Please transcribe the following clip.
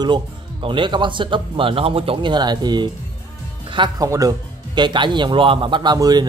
Luôn. Còn nếu các bác setup mà nó không có chuẩn như thế này thì hát không có được, kể cả những dòng loa mà bass 30 đi.